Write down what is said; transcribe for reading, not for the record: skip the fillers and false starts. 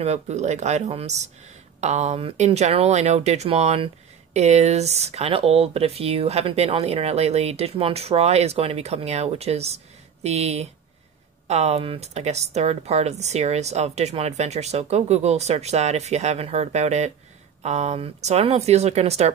About bootleg items. In general, I know Digimon is kind of old, but if you haven't been on the internet lately, Digimon Tri is going to be coming out, which is the, I guess, third part of the series of Digimon Adventure, so go Google search that if you haven't heard about it. So I don't know if these are going to start